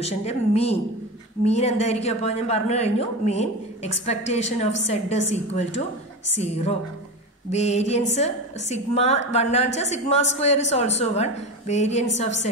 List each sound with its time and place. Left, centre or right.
0.0 s a woman's voice: centre